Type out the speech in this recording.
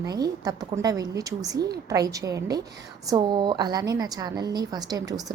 తప్పకుండా వెళ్ళి చూసి ట్రై చేయండి. సో అలానే నా ఛానల్ని ఫస్ట్ టైం చూస్తున్న